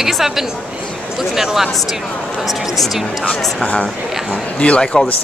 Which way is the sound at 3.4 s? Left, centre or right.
Centre.